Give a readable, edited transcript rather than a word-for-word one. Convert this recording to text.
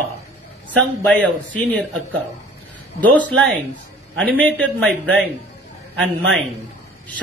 Sung by our senior Akka. Those lines animated my brain and mind.